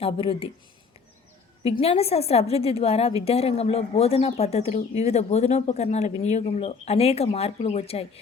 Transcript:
అభివృద్ధి. విజ్ఞాన శాస్త్ర అభివృద్ధి ద్వారా విద్యారంగంలో బోధనా పద్ధతులు, వివిధ బోధనోపకరణాల వినియోగంలో అనేక మార్పులు వచ్చాయి.